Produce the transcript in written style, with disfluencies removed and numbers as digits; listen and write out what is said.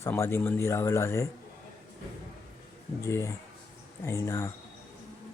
સમાધિ મંદિર આવેલા છે, જે અહીંના.